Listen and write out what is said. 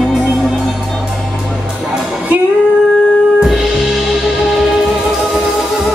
You.